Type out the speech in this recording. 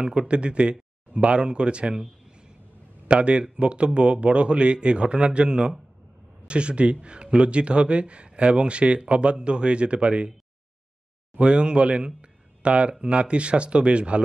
করতে দিতে বারণ করেছেন। তাদের বক্তব্য, বড় হলে এ ঘটনার জন্য শিশুটি লজ্জিত হবে এবং সে অবাধ্য হয়ে যেতে পারে। ওয়ং বলেন, তার নাতির স্বাস্থ্য বেশ ভালো।